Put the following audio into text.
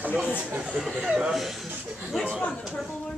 Which one, the purple one?